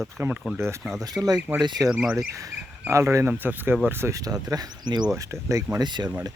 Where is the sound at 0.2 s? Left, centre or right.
Right.